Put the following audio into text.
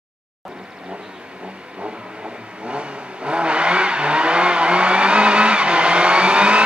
(no speech)